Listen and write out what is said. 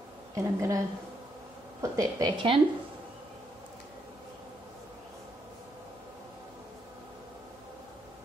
And I'm going to put that back in.